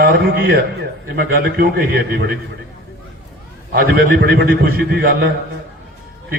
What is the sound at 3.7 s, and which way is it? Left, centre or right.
A man's voice, right.